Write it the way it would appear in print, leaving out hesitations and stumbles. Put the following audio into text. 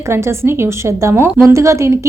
Crunches ని use చేద్దాము. ముందుగా దీనికి